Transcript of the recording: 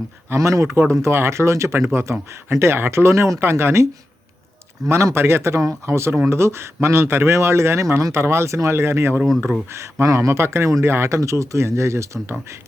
అమ్మని ముట్టుకోవడంతో ఆటలోంచి పండిపోతాం. అంటే ఆటలోనే ఉంటాం కానీ మనం పరిగెత్తడం అవసరం ఉండదు. మనల్ని తరిమేవాళ్ళు కానీ మనం తరవాల్సిన వాళ్ళు కానీ ఎవరు ఉండరు. మనం అమ్మ పక్కనే ఉండి ఆటను చూస్తూ ఎంజాయ్ చేస్తుంటాం.